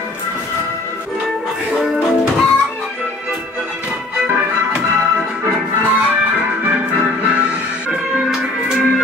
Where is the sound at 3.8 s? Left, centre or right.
Centre.